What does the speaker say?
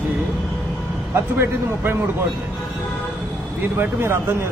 ఖర్చు పెట్టింది 33 కోట్లు. దీన్ని బట్టి మీరు అర్థం చేసుకో.